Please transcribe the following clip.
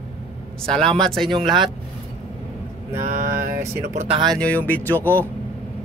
Salamat sa inyong lahat na sinuportahan nyo yung video ko.